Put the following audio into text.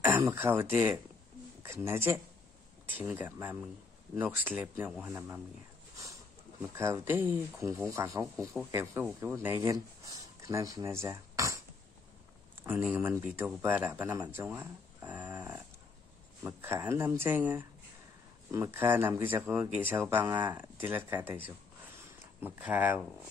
Mikkaode knaje tin gam·aming, nok slab-ni ong·a namaming ia. Mikkaode kongkong kangkong kongkong keu keu keu naigen knan knaja. Uni gimin video-koba ra·bana man·jonga. Mikka namjaenga. Mikka namgijako ge·sakoba anga delete ka·ataijok. Mikka.